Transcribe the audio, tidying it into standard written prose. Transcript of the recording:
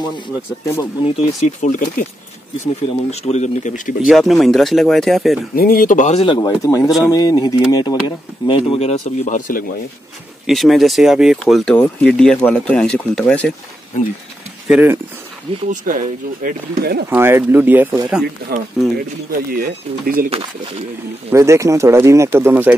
रख सकते हैं, नहीं तो ये सीट फोल्ड करके इसमें फिर हम स्टोरेज अपनी कैपेसिटी बढ़ा। ये आपने महिंद्रा से लगवाए थे या फिर? नहीं, ये तो बाहर से लगवाए थे, महिंद्रा में नहीं दिए मैट वगैरह सब ये बाहर से लगवाए हैं। इसमें जैसे आप ये खोलते हो, ये DF वाला तो यहीं से खुलता हुआ ऐसे। हाँ जी। फिर ये तो उसका है जो एड ब्लू का है ना। हाँ, add blue DF वगैरह। हाँ, एड ब्लू का ये है, डीजल का इस तरह का ये एड ब्लू का। वैसे देखने में थोड़ा अजीब लगता है दोनों साइड।